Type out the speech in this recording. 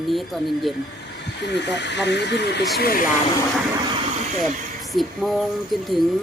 นี้ตอนเย็นๆพี่นีก็วันนี้พี่นีไปช่วยหลาน ตั้งแต่10 โมงจนถึง